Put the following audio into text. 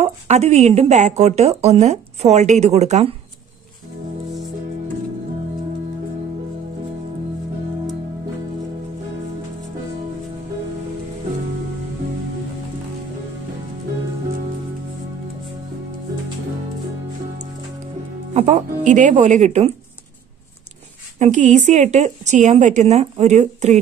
അത് വീണ്ടും ബാക്കോട്ട് ഒന്ന് ഫോൾഡ് ചെയ്ത് കൊടുക്കാം. അപ്പോൾ ഇതേപോലെ കിട്ടും. നമുക്ക് ഈസി ആയിട്ട് ചെയ്യാൻ പറ്റുന്ന ഒരു 3D.